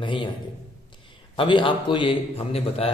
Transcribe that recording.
नहीं आएंगे। अभी आपको ये हमने बताया।